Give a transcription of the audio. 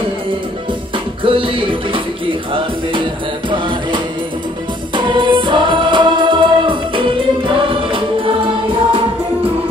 खुली किसकी खातिर है बाहें।